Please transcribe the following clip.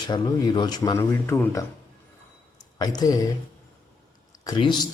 ఈరోజు మనం వింటూ ఉంటాం. అయితే క్రీస్తు.